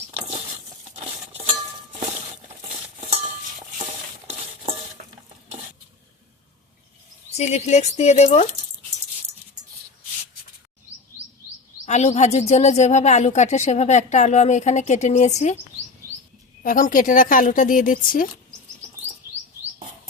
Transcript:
Chilli flakes দিয়ে দেব। আলু ভাজির জন্য যেভাবে আলু কাটে সেভাবে একটা আলু আমি এখানে কেটে নিয়েছি। এখন কেটে রাখা আলুটা দিয়ে দিচ্ছি।